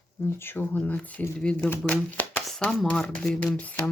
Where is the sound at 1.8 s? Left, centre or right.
Left.